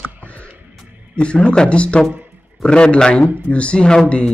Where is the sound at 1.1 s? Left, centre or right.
Centre.